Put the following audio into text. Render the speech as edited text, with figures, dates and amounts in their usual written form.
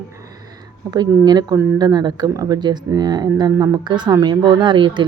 അപ്പോൾ ഇങ്ങനെ കൊണ്ട് നടക്കും. അപ്പോൾ ജസ്റ്റ് എന്താണ്, നമുക്ക് സമയം പോകുന്നത് അറിയത്തില്ല.